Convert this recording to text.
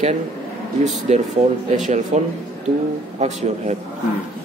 Can use their phone, cell phone to ask your help.